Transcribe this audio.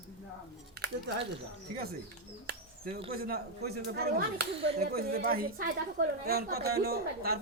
ঠিক আছে, তো কইছে না, কইছে যে পরে দিবো। কইছে যে বাহি। এখন কথা হলো তার।